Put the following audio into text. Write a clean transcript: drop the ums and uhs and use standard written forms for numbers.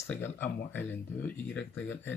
Égale A moins ln 2, y égale.